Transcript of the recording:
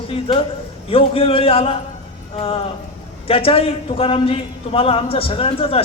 इथं योग्य वेळी आला. त्याच्याही तुकारामजी तुम्हाला आमचा सगळ्यांचाच.